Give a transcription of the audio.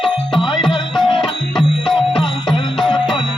தாய் தந்த அன்புக்கும் நான் தந்த.